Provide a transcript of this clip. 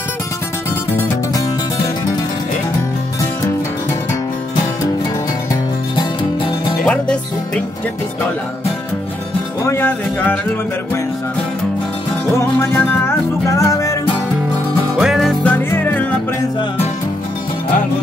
Guarde su pinche pistola. Voy a dejarlo en vergüenza. O mañana su cadáver puede salir en la prensa.